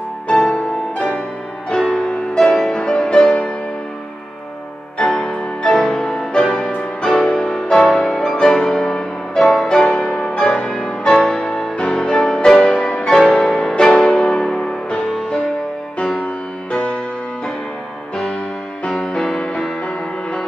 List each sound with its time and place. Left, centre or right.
0.3 s music: left
5.0 s music: centre
10.4 s music: left
11.1 s music: centre
11.4 s music: left
12.5 s music: left
13.4 s music: centre
16.7 s music: left
18.9 s music: left